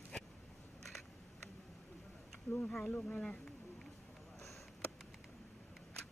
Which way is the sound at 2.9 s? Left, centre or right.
Centre.